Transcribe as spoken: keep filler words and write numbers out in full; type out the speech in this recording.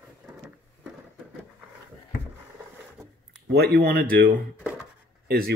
What you want to do is you